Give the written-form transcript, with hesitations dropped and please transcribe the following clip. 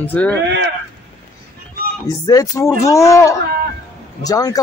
İzzet vurdu. Can.